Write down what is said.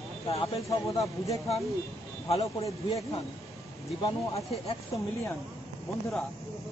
তাই আপেল সর্বদা বুঝে খান, ভালো করে ধুয়ে খান। জীবাণু আছে 100 মিলিয়ন। বন্ধুরা।